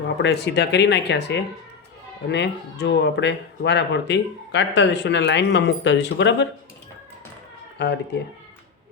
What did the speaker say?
આપણે સીધા કરી નાખ્યા છે અને જો આપણે વારાફરતી કાઢતા જઈશું અને લાઇનમાં મૂકતા જઈશું, બરાબર? આ રીતે.